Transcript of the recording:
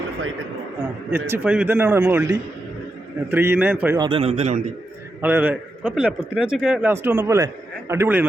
ആ H5 ഇതന്നെയാണോ നമ്മളെ വണ്ടി? 395 അതന്നെ, ഇതന്നെ വണ്ടി. അതെ അതെ, കുഴപ്പമില്ല. പൃഥ്വിരാജൊക്കെ ലാസ്റ്റ് വന്നപ്പോലെ അടിപൊളിയാണ്.